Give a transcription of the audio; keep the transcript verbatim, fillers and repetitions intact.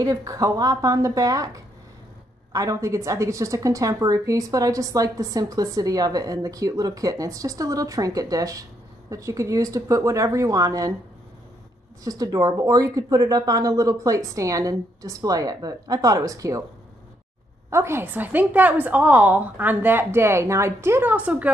Co-op on the back. I don't think it's, I think it's just a contemporary piece, but I just like the simplicity of it and the cute little kitten. It's just a little trinket dish that you could use to put whatever you want in. It's just adorable. Or you could put it up on a little plate stand and display it, but I thought it was cute. Okay, so I think that was all on that day. Now I did also go